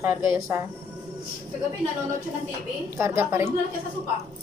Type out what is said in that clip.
Karga sa Kagabi, nanonood siya ng TV. Karga pa rin. Nakatulog na lang siya sa sopa.